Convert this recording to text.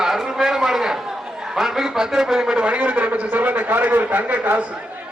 அருமையான மாடுங்க. மாண்புமிகு பத்திரப்பதிவு மற்றும் வணிகத்துறை அமைச்சர் சார்பாக இந்த காலைக்கு ஒரு தங்க காசு.